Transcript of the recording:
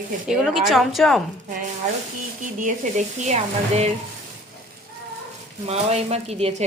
এগুলো কি চমচম? হ্যাঁ, আরো কি কি দিয়েছে দেখি। আমাদের মাওয়াইমা কি দিয়েছে?